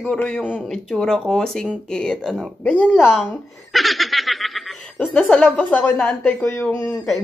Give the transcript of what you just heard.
Siguro yung itsura ko, singkit, ano, ganyan lang. Tapos nasa labas ako, inaantay ko yung